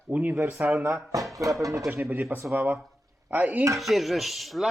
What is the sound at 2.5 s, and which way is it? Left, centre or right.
A man's voice, right.